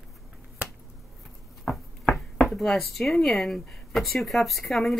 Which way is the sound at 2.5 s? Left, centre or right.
Centre.